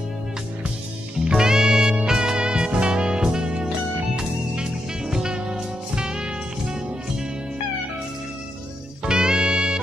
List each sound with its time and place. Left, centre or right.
1.2 s music: centre
9.0 s music: right